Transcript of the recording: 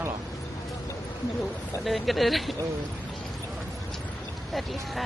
หรอ ไม่รู้ก็เดินก็เดิน เออ สวัสดีค่ะ